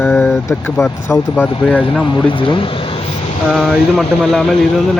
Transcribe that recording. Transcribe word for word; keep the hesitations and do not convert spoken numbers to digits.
தெற்கு பார்த்து சவுத்து பார்த்து போயாச்சுன்னா முடிஞ்சிடும். இது மட்டும் இல்லாமல் இது வந்து.